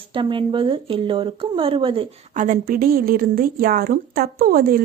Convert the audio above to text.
கஷ்டம் என்பது எல்லோருக்கும் வருவது. அதன் பிடியிலிருந்து யாரும் தப்புவதில்லை.